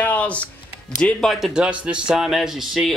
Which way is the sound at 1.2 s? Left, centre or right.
Centre.